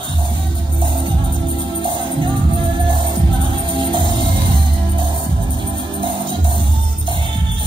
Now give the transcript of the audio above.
(no speech)